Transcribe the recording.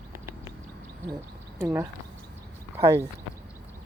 เห็นไหม ไผ่